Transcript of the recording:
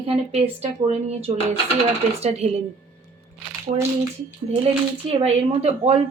এখানে পেস্টটা করে নিয়ে চলে এসেছি। এবার পেস্টটা ঢেলে নিয়েছি। এবার এর মধ্যে অল্প।